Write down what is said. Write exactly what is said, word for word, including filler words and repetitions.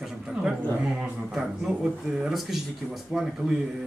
Скажімо так, так? Ну, можна так. Так, ну от е, розкажіть, які у вас плани, коли.